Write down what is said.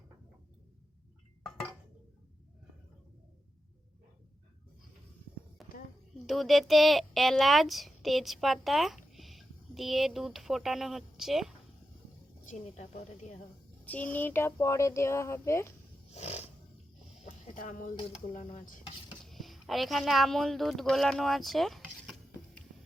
দুধেতে এলাচ, তেজপাতা দিয়ে দুধ ফোটানো হচ্ছে। চিনিটা পরে দেওয়া হবে। চিনিটা পরে দেওয়া হবে। এটা আমুল দুধ গোলানো আছে। আর এখানে আমুল দুধ গোলানো আছে।